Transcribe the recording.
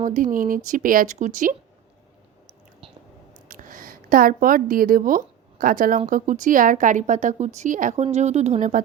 মধ্যে নিয়ে নিচ্ছি পেঁয়াজ কুচি, তারপর দিয়ে দেব কাঁচা লঙ্কা কুচি আর কারি পাতা কুচি। এখন যেহেতু ধনে পাতা।